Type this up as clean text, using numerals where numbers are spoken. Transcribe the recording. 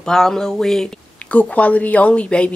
Bomb little wig. Good quality only, baby.